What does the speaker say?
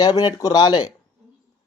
కేబినెట్కు రాలే.